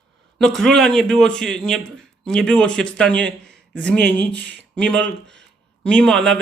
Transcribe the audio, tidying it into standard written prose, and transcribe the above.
No króla nie było się w stanie zmienić, mimo a nawet.